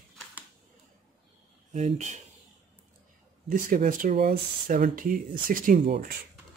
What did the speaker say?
And this capacitor was 16 volt.